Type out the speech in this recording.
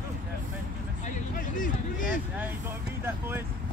Yeah, you gotta read that, boys.